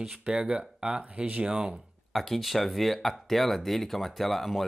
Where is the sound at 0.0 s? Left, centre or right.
Centre.